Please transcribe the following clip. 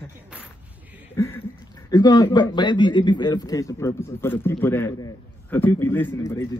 It's going, but it be for edification purposes for the people that, cause people be listening, but they just.